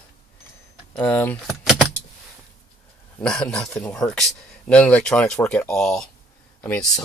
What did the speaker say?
Nothing works. None of the electronics work at all. I mean, it's so